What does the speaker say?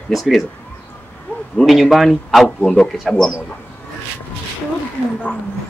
Nisikilize. Rudi nyumbani au tuondoke, chagua moja. Turudi tu nyumbani.